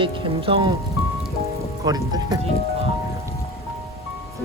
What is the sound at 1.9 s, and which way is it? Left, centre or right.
Speech, centre.